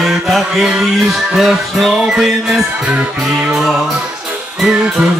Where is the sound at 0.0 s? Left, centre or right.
Centre.